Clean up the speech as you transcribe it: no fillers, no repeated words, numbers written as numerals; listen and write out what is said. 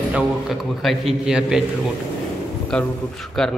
Того, как вы хотите. Опять же, вот покажу тут шикарный.